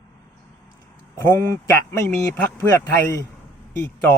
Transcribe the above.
คงจะไม่มีพรรคเพื่อไทย อีกต่อ